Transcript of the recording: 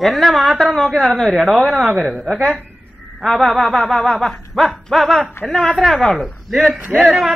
എന്നെ മാത്രം നോക്കി നടന്നു വരിക, ഡോഗിനെ നോക്കരുത്. ഓക്കെ? ആ വാ വാ വാ വാ വാ വാ വാ വാ വാ, എന്നെ മാത്രമേ നോക്കാവുള്ളൂ, എന്നെ.